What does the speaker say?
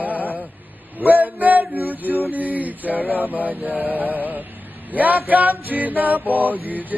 Mgbe mmeri uju hichara m anya, ya ka m ji na-akpọ gị.